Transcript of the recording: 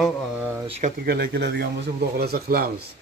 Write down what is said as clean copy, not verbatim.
Shkaturkalar keladigan bo'lsa, xudo xohlasa qilamiz.